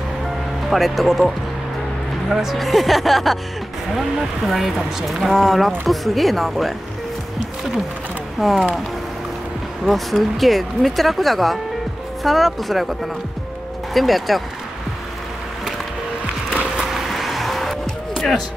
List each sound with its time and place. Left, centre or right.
0.7 s speech: centre
8.4 s speech: centre
9.8 s speech: centre
13.9 s speech: centre
16.9 s vehicle: centre